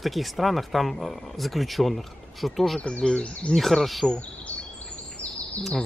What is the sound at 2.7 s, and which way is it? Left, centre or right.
Speech, left.